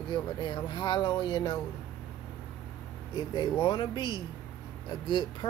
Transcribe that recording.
Give a damn how long you know them. If they want to be a good person.